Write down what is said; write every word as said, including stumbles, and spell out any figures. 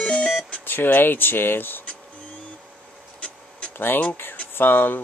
Two H's. Blank phone.